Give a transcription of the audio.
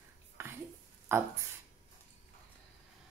Allez, hop.